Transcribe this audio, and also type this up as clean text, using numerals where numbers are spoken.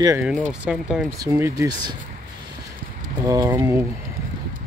Yeah, you know, sometimes you meet this.